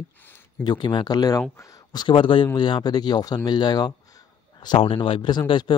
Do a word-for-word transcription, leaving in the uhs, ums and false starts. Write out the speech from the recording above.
जो कि मैं कर ले रहा हूँ। उसके बाद गाइस मुझे यहाँ पे देखिए ऑप्शन मिल जाएगा sound and vibration का, इस पर।